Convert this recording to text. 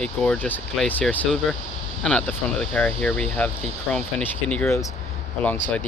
A gorgeous glacier silver, and at the front of the car here we have the chrome finished kidney grills alongside the